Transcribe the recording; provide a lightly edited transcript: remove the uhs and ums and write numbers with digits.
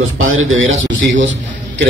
Los padres de ver a sus hijos.